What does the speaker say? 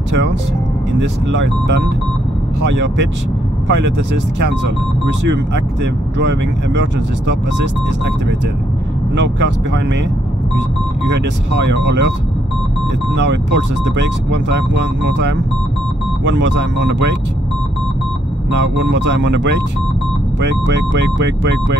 Turns in this light bend, higher pitch, pilot assist cancelled, resume active driving, emergency stop assist is activated. No cars behind me. You hear this higher alert. It pulses the brakes one time, one more time, one more time on the brake. Now one more time on the brake. Brake, brake, brake, brake, brake, brake.